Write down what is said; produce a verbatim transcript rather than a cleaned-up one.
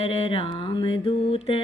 रामदूत।